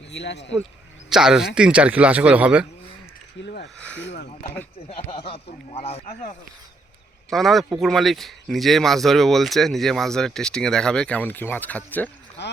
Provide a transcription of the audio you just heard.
3-4 kilo আশা করে হবে। তখন আমাদের পুকুর মালিক নিজেই মাছ ধরবে বলছে, নিজে মাছ ধরে টেস্টিংয়ে দেখাবে কেমন কি মাছ খাচ্ছে।